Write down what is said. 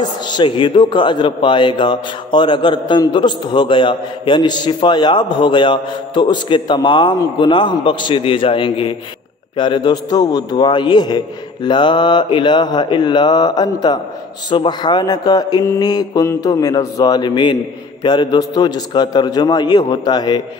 शहीदों का अज्र पाएगा। और अगर तंदुरुस्त हो गया यानी शिफायाब हो गया तो उसके तमाम गुनाह बख्श दिए जाएंगे। प्यारे दोस्तों, वो दुआ ये है, ला इलाहा इल्ला अंता सुब्हानका इन्नी कुंतु मिनज़ ज़ालिमीन। प्यारे दोस्तों, जिसका तर्जुमा ये होता है।